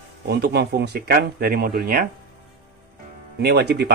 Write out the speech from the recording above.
Untuk memfungsikan dari modulnya, ini wajib dipakai.